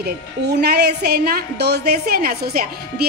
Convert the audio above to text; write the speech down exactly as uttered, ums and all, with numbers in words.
Miren, una decena, dos decenas, o sea,